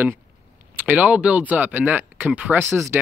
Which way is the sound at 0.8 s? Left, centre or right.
Right.